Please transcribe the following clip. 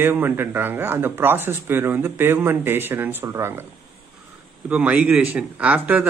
பேவ்மெண்ட்ன்றாங்க. அந்த ப்ராசஸ் பேர் வந்து பேவ்மெண்டேஷன் சொல்கிறாங்க. இப்போ migration. After the